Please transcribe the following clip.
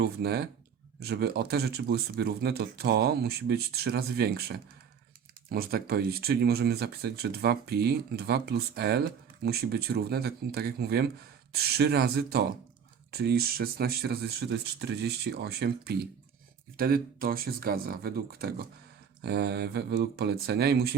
Równe, żeby o te rzeczy były sobie równe, to to musi być 3 razy większe. Można tak powiedzieć. Czyli możemy zapisać, że 2pi, 2 plus L musi być równe, tak jak mówiłem, 3 razy to. Czyli 16 razy 3 to jest 48 pi. I wtedy to się zgadza według tego, według polecenia i musimy